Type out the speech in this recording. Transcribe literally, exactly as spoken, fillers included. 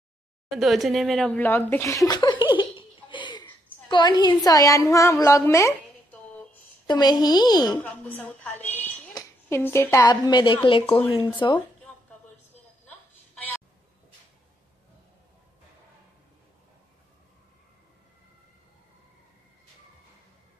दो जने मेरा व्लॉग देखने को। कौन हिंसा यान वहाँ व्लॉग में तुम्हें ही इनके टैब में देख ले को हिंसो।